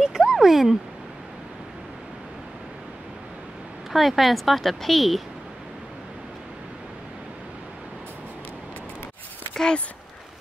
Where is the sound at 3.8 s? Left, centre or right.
Centre.